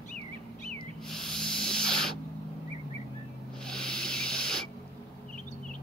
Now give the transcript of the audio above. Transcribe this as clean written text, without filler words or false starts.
(no speech)